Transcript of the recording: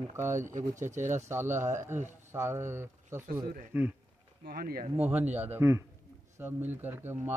उनका एगो चचेरा साला है, ससुर मोहन यादव, सब मिल करके।